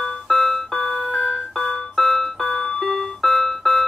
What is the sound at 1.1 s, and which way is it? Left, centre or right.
Music, centre.